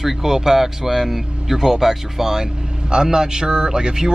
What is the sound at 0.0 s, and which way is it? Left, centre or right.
Speech, centre.